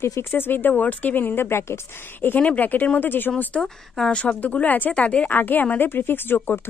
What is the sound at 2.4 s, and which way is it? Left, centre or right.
Speech, left.